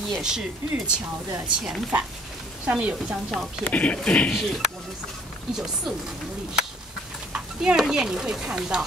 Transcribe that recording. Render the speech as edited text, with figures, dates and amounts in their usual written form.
也是日侨的遣返，上面有一张照片，是我们1945年的历史。第二页你会看到。